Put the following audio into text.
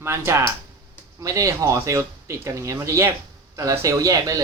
มันจะ ไม่ได้ห่อเซลล์ติดกันอย่างเงี้ย มันจะแยกแต่ละเซลล์แยกได้เลย